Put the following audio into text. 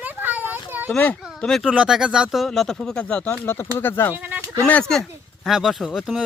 তুমি তুমি একটু লতার কাছে যাও তো, লতা ফুফুর কাছে যাও তো, লতা ফুফুর কাছে যাও তুমি আজকে। হ্যাঁ বসো, ও তুমি।